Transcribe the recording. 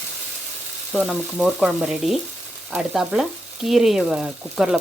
So நமக்கு மோர் குழம்பு ready. அடுத்தாப்பில் கீரையை குக்கரில்.